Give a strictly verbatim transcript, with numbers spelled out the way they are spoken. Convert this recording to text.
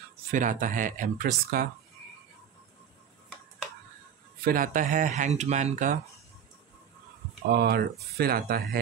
फिर आता है एम्प्रेस का, फिर आता है हैंग्ड मैन का और फिर आता है।